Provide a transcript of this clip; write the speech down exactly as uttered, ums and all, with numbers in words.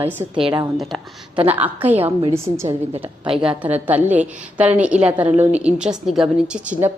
వయసు తేడా ఉందట. తన అక్కయ్య మెడిసిన్ చదివిందట. పైగా తన తల్లే తనని ఇలా తనలోని ఇంట్రెస్ట్ని గమనించి చిన్నప్పటి.